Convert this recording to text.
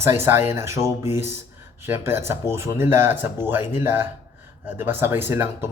Kasaysayan ng showbiz, syempre at sa puso nila at sa buhay nila. 'Di ba, sabay silang